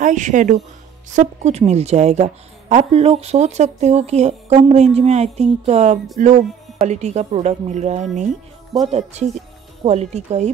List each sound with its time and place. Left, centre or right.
0.0 s a woman's voice: right